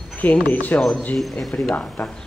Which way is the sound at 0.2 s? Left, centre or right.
Left.